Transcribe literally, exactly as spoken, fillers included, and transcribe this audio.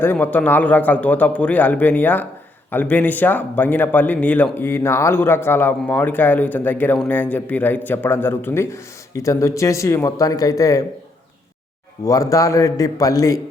మొత్తం నాలుగు రకాల తోతాపూరి, అల్బేనియా, అల్బేనిషా, బంగినపల్లి, నీలం, ఈ నాలుగు రకాల మామిడికాయలు ఇతని దగ్గర ఉన్నాయని చెప్పి రైతు చెప్పడం జరుగుతుంది. ఇతనిది వచ్చేసి మొత్తానికైతే వరదారెడ్డిపల్లి.